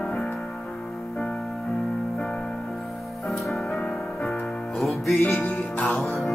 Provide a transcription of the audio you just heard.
Oh, be our